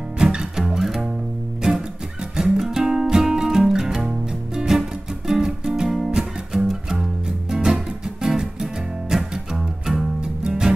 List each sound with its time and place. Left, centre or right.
0.2 s music: centre
1.6 s music: centre